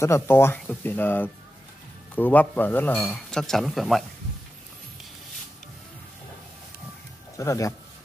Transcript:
Rất là to, cực kỳ là cơ bắp và rất là chắc chắn, khỏe mạnh, rất là đẹp.